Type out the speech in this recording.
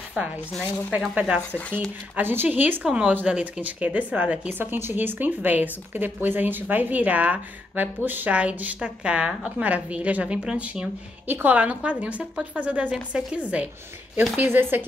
Faz, né? Vou pegar um pedaço aqui. A gente risca o molde da letra que a gente quer desse lado aqui, só que a gente risca o inverso, porque depois a gente vai virar, vai puxar e destacar. Olha que maravilha, já vem prontinho. E colar no quadrinho. Você pode fazer o desenho que você quiser. Eu fiz esse aqui.